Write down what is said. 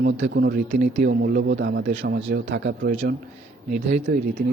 মধ্যে কোনো রীতিনীতি ও মূল্যবোধ আমাদের সমাজেও থাকা প্রয়োজন। নির্ধারিত এই রীতিনীতি।